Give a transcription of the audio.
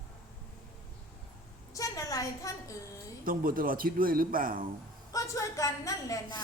เช่นอะไรท่านเอ๋ย ต้องบวชตลอดชีวิตด้วยหรือเปล่า ก็ช่วยกันนั่นแหละหนา